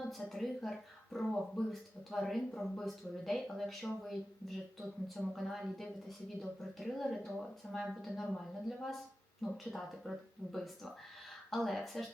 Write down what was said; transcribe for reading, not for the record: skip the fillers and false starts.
Це тригер про вбивство тварин, про вбивство людей. Але якщо ви вже тут на цьому каналі дивитеся відео про трилери, то це має бути нормально для вас, ну, читати про вбивство. Але все ж